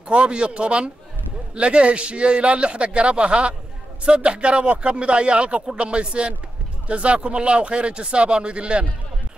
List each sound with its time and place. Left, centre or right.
0.1 s speech: right